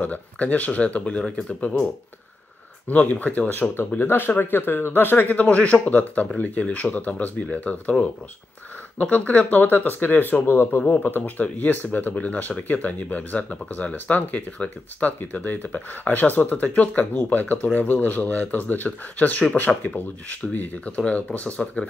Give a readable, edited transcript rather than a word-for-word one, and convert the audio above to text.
Конечно же, это были ракеты ПВО. Многим хотелось, чтобы это были наши ракеты. Наши ракеты, может, еще куда-то там прилетели, что-то там разбили. Это второй вопрос. Но конкретно вот это, скорее всего, было ПВО, потому что если бы это были наши ракеты, они бы обязательно показали останки этих ракет, остатки и т.д. и т.п. А сейчас вот эта тетка глупая, которая выложила это, значит, сейчас еще и по шапке получит, что видите, которая просто сфотографировала.